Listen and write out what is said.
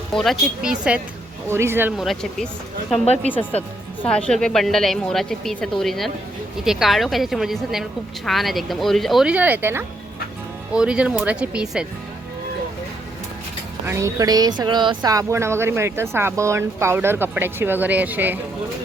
मोराचे piece आहेत, original मोराचे piece. 100 piece असतात, 600 रुपये बंडल आहे. मोराचे पीस आहेत ओरिजिनल. इथे काळोख आहे, त्याच्यामुळे दिसत नाही, पण खूप छान आहेत एकदम. ओरिजिनल आहेत ना, ओरिजिनल मोराचे पीस आहेत. आणि इकडे सगळं साबण वगैरे मिळतं, साबण, पावडर कपड्याची वगैरे असे.